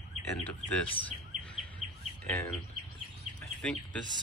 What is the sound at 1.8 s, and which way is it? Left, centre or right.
Bird, right.